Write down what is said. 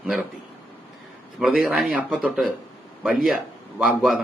നിർത്തി. സ്മൃതി ഇറാനി അപ്പത്തൊട്ട് വലിയ വാഗ്വാദം.